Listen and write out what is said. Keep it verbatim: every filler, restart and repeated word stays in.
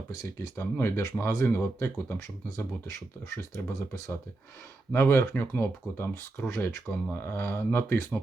Якийсь там, ну, йдеш в магазин, в аптеку, там, щоб не забути, що щось треба записати. На верхню кнопку там з кружечком е, натиснув.